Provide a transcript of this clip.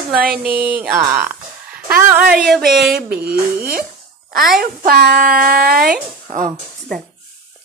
Morning. How are you, baby? I'm fine. Oh, stop.